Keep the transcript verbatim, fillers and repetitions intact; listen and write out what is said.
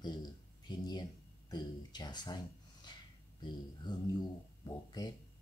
Từ thiên nhiên, từ trà xanh, từ hương nhu, bồ kết.